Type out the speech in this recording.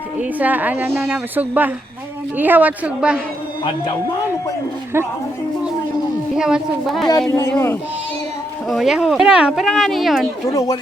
Isa, ano na, sugba. Ihaw at sugba. Adaw, mano pa yung Ihaw at sugba, ha? Ayan, oh. Oh, yaho. Pira, pira ngani yon? Tulo,